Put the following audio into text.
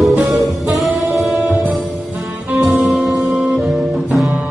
(no speech)